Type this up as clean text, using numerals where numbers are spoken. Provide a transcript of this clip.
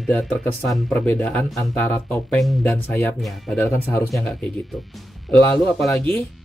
Ada terkesan perbedaan antara topeng dan sayapnya, padahal kan seharusnya nggak kayak gitu. Lalu apalagi?